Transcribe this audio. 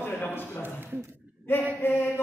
ちらにお越しください。で、